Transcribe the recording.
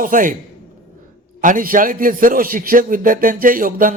साहेब आणि शाळेतील सर्व शिक्षक विद्यार्थ्यांचे योगदान.